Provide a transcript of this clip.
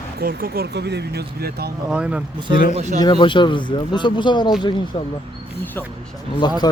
Korka korka bile biniyoruz bilet almadan. Aynen. Bu sefer Yine başaracağız. Başarırız ya. Bu sefer olacak inşallah. İnşallah inşallah. Allah.